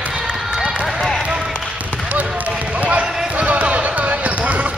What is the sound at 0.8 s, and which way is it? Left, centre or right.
Basketball bounce, centre.